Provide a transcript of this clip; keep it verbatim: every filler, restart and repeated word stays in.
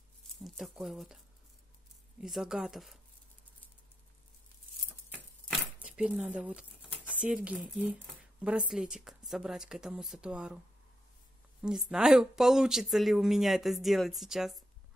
Вот такой вот из агатов. Теперь надо вот серьги и браслетик собрать к этому сотуару. Не знаю, получится ли у меня это сделать сейчас.